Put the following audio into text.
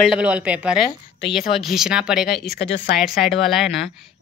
Double wallpaper है, तो ये सब खींचना पड़ेगा। इसका जो साइड साइड वाला है ना।